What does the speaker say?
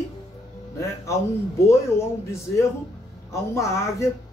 né, a um boi ou a um bezerro, a uma águia.